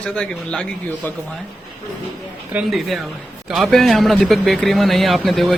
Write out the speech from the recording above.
છતાં કે મને લાગી ગયો પગમાં, 3 દી થયા હવે. તો આપે અહીંયા હમણાં દીપક બેકરીમાં ને અહીંયા આપને દેવો.